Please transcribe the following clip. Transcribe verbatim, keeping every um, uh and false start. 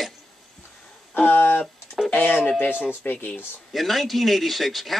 Uh, and the Business Biggies. In nineteen eighty-six,